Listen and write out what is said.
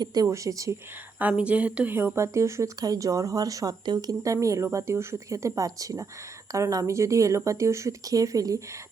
খেতে বসেছি। আমি যেহেতু হোমিওপ্যাথি ওষুধ খাই, জ্বর হওয়ার সত্ত্বেও কিন্তু আমি এলোপ্যাথি ওষুধ খেতে পারছি না, কারণ আমি যদি এলোপ্যাথি ওষুধ খেয়ে ফেলি।